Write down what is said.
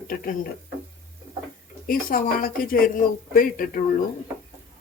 ഇട്ടിട്ടുണ്ട്. ഈ സവാളയ്ക്ക് ചേരുന്ന ഉപ്പേ ഇട്ടിട്ടുള്ളൂ.